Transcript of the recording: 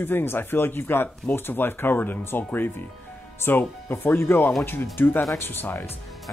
Things, I feel like you've got most of life covered and it's all gravy. So before you go, I want you to do that exercise.